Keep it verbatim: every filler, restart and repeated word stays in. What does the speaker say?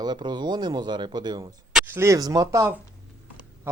Але прозвонимо зараз і подивимось. Шлейф змотав.